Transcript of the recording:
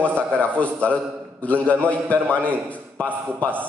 Ăsta care a fost lângă noi permanent, pas cu pas.